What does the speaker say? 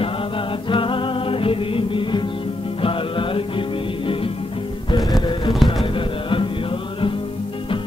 Dağlarda erimiş karlar gibi derelere, çaylara akıyorum.